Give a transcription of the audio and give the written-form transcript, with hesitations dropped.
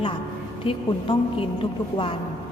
หลักที่คุณต้องกินทุกๆวัน